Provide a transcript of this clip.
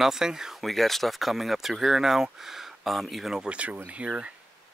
Nothing. We got stuff coming up through here now, even over through in here.